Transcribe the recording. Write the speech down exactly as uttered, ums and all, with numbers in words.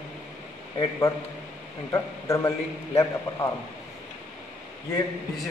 At birth intradermally left upper arm. ये D C.